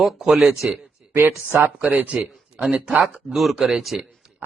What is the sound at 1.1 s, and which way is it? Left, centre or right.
Speech, right.